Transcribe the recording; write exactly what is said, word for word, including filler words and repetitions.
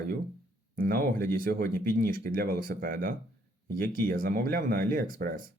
На огляді сьогодні підніжки для велосипеда, які я замовляв на AliExpress.